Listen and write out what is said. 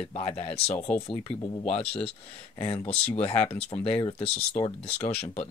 By that. So hopefully people will watch this and we'll see what happens from there, if this will start a discussion. But